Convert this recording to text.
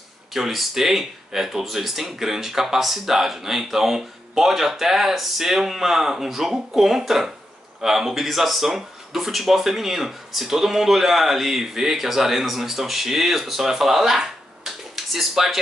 Que eu listei, todos eles têm grande capacidade, né? Então pode até ser um jogo contra a mobilização do futebol feminino. Se todo mundo olhar ali e ver que as arenas não estão cheias, o pessoal vai falar: lá, esse esporte.